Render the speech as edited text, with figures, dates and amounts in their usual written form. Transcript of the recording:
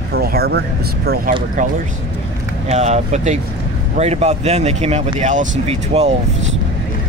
Pearl Harbor. This is Pearl Harbor colors. But they, right about then, they came out with the Allison V12s.